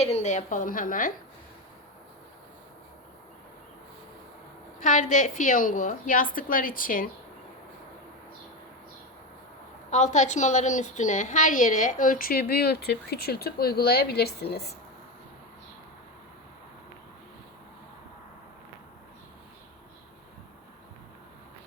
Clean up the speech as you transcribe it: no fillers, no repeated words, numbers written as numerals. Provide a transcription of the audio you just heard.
Diğerini de yapalım hemen. Perde fiyongu, yastıklar için, alt açmaların üstüne, her yere ölçüyü büyütüp küçültüp uygulayabilirsiniz.